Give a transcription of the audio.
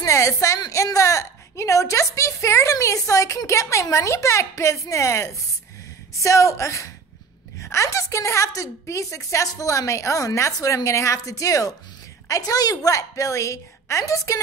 I'm in the, just be fair to me so I can get my money back business. So I'm just going to have to be successful on my own. That's what I'm going to have to do. I tell you what, Billy, I'm just going to